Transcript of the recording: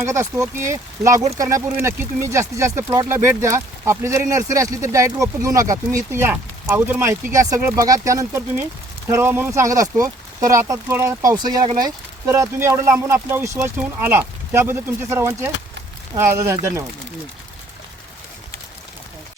सांगत असतो की लागवड करण्यापूर्वी नक्की तुम्ही जास्तीत जास्त प्लॉटला भेट द्या. आपली जरी नर्सरी असली तर डायरेक्ट रोपं घेऊ नका. तुम्ही इथं या, अगोदर माहिती घ्या, सगळं बघा, त्यानंतर तुम्ही ठरवा म्हणून सांगत असतो. तर आता थोडा पावसाही लागला आहे, तर तुम्ही एवढं लांबून आपला विश्वास ठेवून आला त्याबद्दल तुमचे सर्वांचे धन्यवाद.